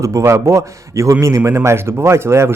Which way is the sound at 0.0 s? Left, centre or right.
Right.